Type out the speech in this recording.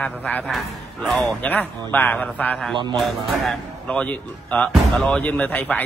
សរសើរថាល្អអញ្ចឹងណាបាទគាត់សរសើរថា ល្អយើងល្អយើងនៅថៃហ្វាយ។